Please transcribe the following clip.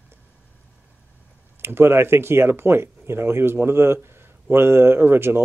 But I think he had a point. You know, he was one of the originals.